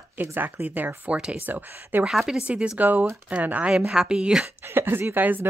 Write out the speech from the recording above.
exactly their forte. So they were happy to see these go, and I am happy, as you guys know.